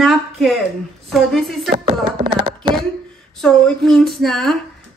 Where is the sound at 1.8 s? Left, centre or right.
Centre.